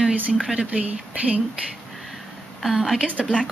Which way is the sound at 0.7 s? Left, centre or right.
Right.